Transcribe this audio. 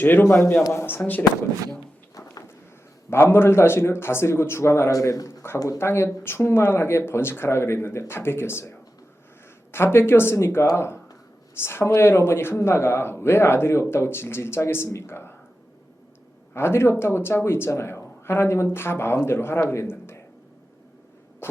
죄로 말미암아 상실했거든요. 만물을 다스리고 주관하라 하고 땅에 충만하게 번식하라 그랬는데 다 뺏겼어요. 다 뺏겼으니까 사무엘 어머니 한나가 왜 아들이 없다고 질질 짜겠습니까? 아들이 없다고 짜고 있잖아요. 하나님은 다 마음대로 하라 그랬는데.